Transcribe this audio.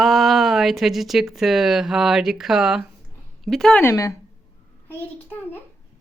Ay, tacı çıktı. Harika. Bir tane mi? Hayır, iki tane.